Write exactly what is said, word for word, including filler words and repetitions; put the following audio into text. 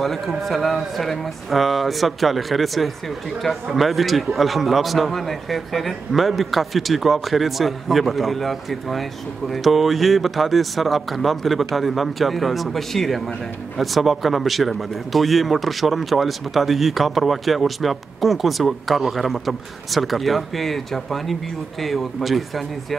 वालेकुम सलाम सर। सब क्या हाल है, खैरियत से? ठीक ठाक। मैं भी ठीक हूँ अल्हम्दुलिल्लाह। आप सुनाओ? खैर खैरियत। मैं भी काफ़ी ठीक हूँ, आप खैरियत से? ये बताओ। आपकी दुआएं, शुक्र है। तो ये बता दें सर, आपका नाम पहले बता दें, नाम क्या आपका? बशीर अहमद है। अच्छा, सब आपका नाम बशीर अहमद है। तो ये मोटर शोरूम के हवाले से बता दें, ये कहाँ पर वाक़ है और इसमें आप कौन कौन से कार वगैरह मतलब सेल करते हैं? यहाँ पे जापानी भी होते हैं और पाकिस्तानी।